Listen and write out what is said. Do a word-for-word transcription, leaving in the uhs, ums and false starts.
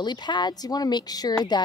Lily pads. You wanna make sure that